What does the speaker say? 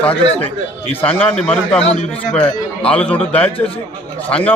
సహకరిస్తే ఈ సంఘాన్ని మరింత ముందుకు తీసుకుపోయే ఆలోచన ఉంటుంది. దయచేసి సంఘం.